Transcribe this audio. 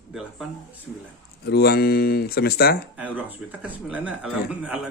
8, 9. Ruang semesta? Ruang semesta kan 9 lah. Alam.